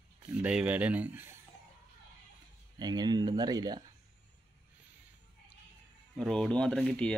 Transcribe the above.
ഡൈവേടാണ്, എങ്ങനെയുണ്ടെന്നറിയില്ല. Road മാത്രം കിട്ടിയില്ല.